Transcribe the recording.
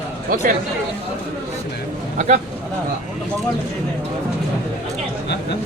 Okay అక్క.